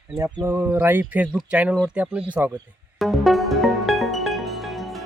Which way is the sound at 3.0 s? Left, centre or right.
Centre.